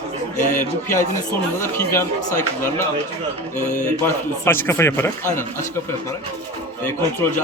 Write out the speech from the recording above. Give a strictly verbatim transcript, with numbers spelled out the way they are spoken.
E, bu P I D'nin sonunda da P W M cycle'larla e, başlıyorsun. Aç kapa yaparak. Aynen, aç kapa yaparak e, kontrolcü.